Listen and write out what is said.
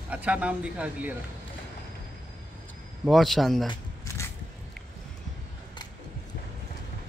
अच्छा नाम दिखा इसलिए रखा। बहुत शानदार।